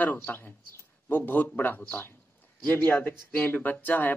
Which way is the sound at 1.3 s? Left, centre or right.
Left.